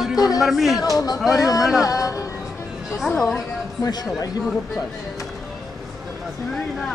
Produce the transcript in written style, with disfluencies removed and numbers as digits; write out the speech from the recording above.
You remember me? How are you, madam? Hello. My shop, I give you good price. Signorina.